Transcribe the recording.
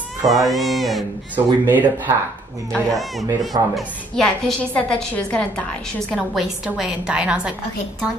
Crying, and so we made a pact. We made a promise. Yeah, because she said that she was gonna die. She was gonna waste away and die, and I was like, okay, don't.